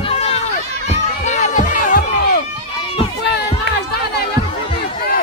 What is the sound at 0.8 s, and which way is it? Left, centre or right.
Music, left.